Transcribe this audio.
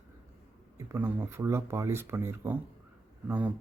இப்போ நம்ம ஃபுல்லாக பாலிஷ் பண்ணியிருக்கோம். நம்ம.